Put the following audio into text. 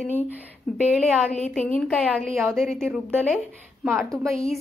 ಬೇಳೆ ಆಗಲಿ ತೆಂಗಿನಕಾಯಿ ಆಗಲಿ ಯಾವುದೇ ರೀತಿ ರುಬ್ದಲೇ ತುಂಬ ಈಸಿ.